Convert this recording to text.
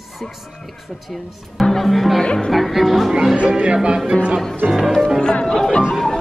Six extra tears.